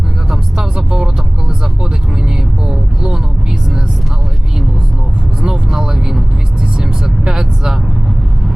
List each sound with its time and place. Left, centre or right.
0.3 s vehicle: centre
5.5 s vehicle: right